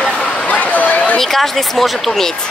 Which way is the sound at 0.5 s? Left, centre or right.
Left.